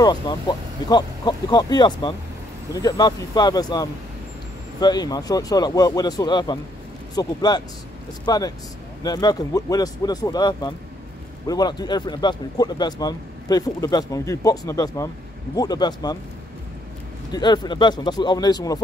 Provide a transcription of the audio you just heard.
Us, man, but they can't be us, man. When you get Matthew 5 verse 13, man, show like where the salt of the earth, man. So-called blacks, Hispanics, and Americans, where the salt of the earth, man. We want to do everything the best, man. We cook the best, man. Play football the best, man. We do boxing the best, man. We walk the best, man. We do everything the best, man. That's what other nations want to.